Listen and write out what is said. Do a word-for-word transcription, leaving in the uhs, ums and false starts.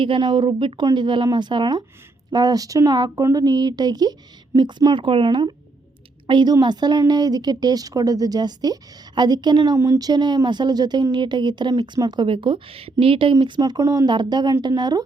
ಈಗ ನಾವು ರುಬ್ಬಿಟ್ಕೊಂಡಿದ್ವಲ್ಲ ಮಸಾಲಾನ, ಅಷ್ಟನ್ನು ಹಾಕ್ಕೊಂಡು ನೀಟಾಗಿ ಮಿಕ್ಸ್ ಮಾಡ್ಕೊಳ್ಳೋಣ. ಇದು ಮಸಾಲೆನೇ ಇದಕ್ಕೆ ಟೇಸ್ಟ್ ಕೊಡೋದು ಜಾಸ್ತಿ. ಅದಕ್ಕೇ ನಾವು ಮುಂಚೆನೇ ಮಸಾಲೆ ಜೊತೆಗೆ ನೀಟಾಗಿ ಈ ಥರ ಮಿಕ್ಸ್ ಮಾಡ್ಕೋಬೇಕು. ನೀಟಾಗಿ ಮಿಕ್ಸ್ ಮಾಡಿಕೊಂಡು ಒಂದು ಅರ್ಧ ಗಂಟೆನಾದ್ರು.